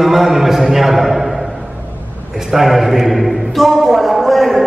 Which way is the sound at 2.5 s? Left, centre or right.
Centre.